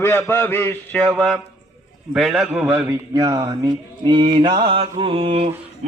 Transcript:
ಭವಿಷ್ಯವ ಬೆಳಗುವ ವಿಜ್ಞಾನಿ ನೀನಾಗು.